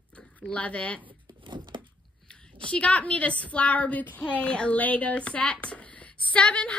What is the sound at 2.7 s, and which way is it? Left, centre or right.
Speech, left.